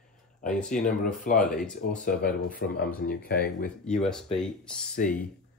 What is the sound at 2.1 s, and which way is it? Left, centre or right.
Speech, left.